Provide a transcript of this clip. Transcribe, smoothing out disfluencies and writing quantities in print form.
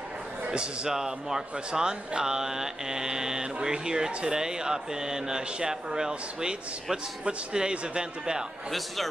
This is Mark Corson, and we're here today up in Chaparral Suites. What's today's event about? This is our